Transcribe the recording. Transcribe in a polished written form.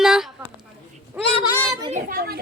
ના.